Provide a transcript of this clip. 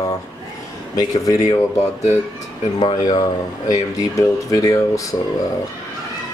Make a video about that in my AMD build video, so.